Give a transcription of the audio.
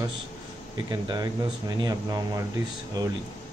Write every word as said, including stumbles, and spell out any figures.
We can diagnose many abnormalities early.